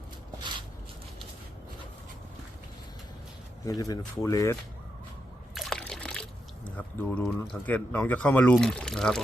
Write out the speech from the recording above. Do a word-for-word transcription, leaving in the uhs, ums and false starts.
นี่จะเป็น full red นะครับดูดูสังเกตน้องจะเข้ามาลุมนะครับ